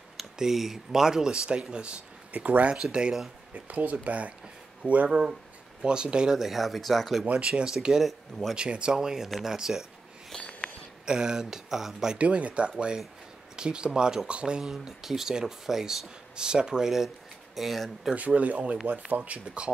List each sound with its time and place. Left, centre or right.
0.2 s speech: centre; by 2.7 s right
2.7 s speech: centre
3.5 s speech: right
5.8 s speech: centre
6.3 s speech: centre
7.4 s speech: centre
8.5 s speech: right
10.3 s writing: centre
11.1 s speech: centre
12.2 s speech: right; by 17.9 s centre
18.1 s speech: right